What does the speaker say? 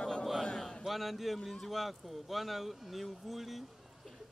Bwana ndiye mlinzi wako, Bwana ni uvuli.